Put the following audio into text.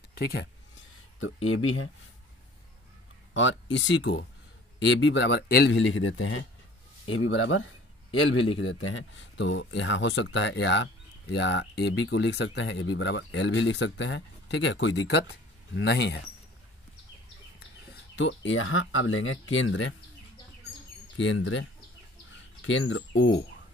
ठीक है, तो AB है और इसी को AB बराबर L भी लिख देते हैं, AB बराबर L भी लिख देते हैं। तो यहाँ हो सकता है या AB को लिख सकते हैं, AB बराबर L भी लिख सकते हैं। ठीक है, कोई दिक्कत नहीं है। तो यहाँ अब लेंगे केंद्र, केंद्र, केंद्र O।